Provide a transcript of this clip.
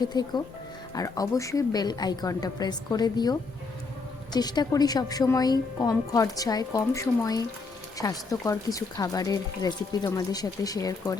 থেকো, আর অবশ্যই বেল আইকনটা প্রেস করে দিও। চেষ্টা করি সবসময় কম খরচায় কম সময়ে স্বাস্থ্যকর কিছু খাবারের রেসিপি তোমাদের সাথে শেয়ার করে।